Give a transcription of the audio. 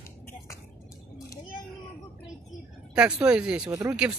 Да я не могу пройти. Так, стой здесь. Вот руки в